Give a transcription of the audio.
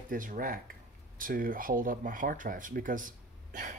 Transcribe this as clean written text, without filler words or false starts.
This rack to hold up my hard drives, because